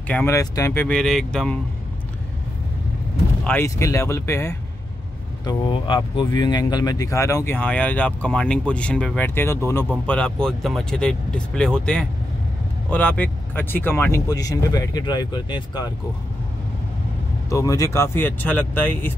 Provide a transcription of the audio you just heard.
Camera इस time पे मेरे एकदम आईज़ के लेवल पे है, तो आपको व्यूइंग एंगल में दिखा रहा हूँ कि हाँ यार, जब आप कमांडिंग पोजीशन पे बैठते हैं तो दोनों बम्पर आपको एकदम अच्छे से डिस्प्ले होते हैं और आप एक अच्छी कमांडिंग पोजीशन पे बैठ के ड्राइव करते हैं इस कार को। तो मुझे काफ़ी अच्छा लगता है इस।